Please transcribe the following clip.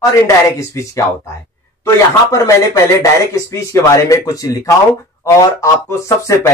और indirect speech क्या होता है। तो यहां पर मैंने पहले डायरेक्ट स्पीच के बारे में कुछ लिखा हूं और आपको सबसे पहले।